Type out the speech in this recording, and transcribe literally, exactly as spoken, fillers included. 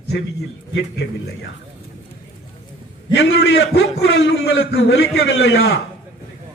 செவியில் கேட்கவில்லையா? எங்களுடைய கூக்குரல் உங்களுக்கு ஒலிக்கவில்லையா?